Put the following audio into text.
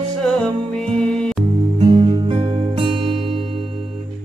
Semi.